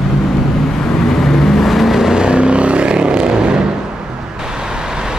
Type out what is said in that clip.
(no speech)